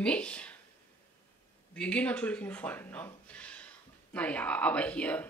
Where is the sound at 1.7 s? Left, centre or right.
Centre.